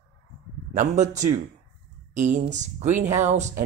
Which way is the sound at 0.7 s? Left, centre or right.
Right.